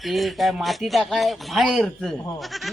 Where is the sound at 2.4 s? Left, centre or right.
Centre.